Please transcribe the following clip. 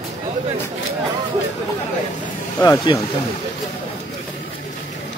အဲ့ဒါကြည့်အောင်။